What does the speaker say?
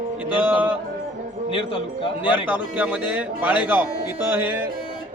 इथं नेर तालुका, नेर तालुक्यामध्ये बाळेगाव इथं हे.